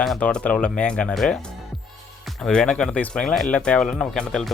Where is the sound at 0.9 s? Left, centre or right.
Left.